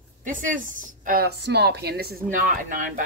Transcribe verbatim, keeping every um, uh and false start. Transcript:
This is a small pan. This is not a nine by